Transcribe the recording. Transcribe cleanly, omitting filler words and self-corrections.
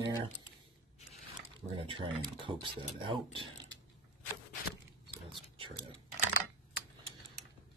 There. We're going to try and coax that out. So let's try to.